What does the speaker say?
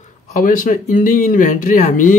अब यसमा ending inventory हामी।